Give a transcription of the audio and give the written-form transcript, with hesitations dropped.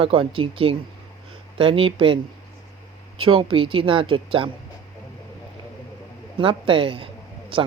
มาก่อนจริงๆ แต่นี่เป็นช่วงปีที่น่าจดจำ นับแต่